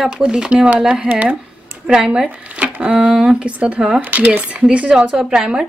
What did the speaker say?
आपको दिखने वाला है प्राइमर, किसका था? Yes, this is also a primer.